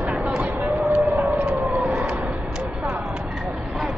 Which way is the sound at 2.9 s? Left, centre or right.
Centre.